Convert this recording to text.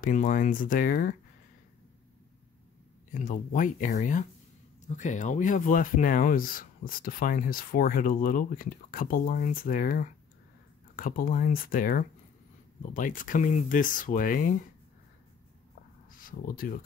Lines there in the white area. Okay, all we have left now is let's define his forehead a little. We can do a couple lines there, a couple lines there. The light's coming this way, so we'll do a